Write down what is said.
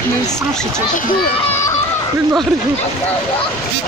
Ne srušit ćeš me. Mario.